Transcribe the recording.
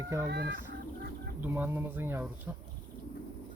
Aldığımız dumanlımızın yavrusu.